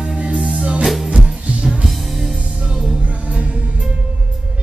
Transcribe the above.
So bright, shining so bright.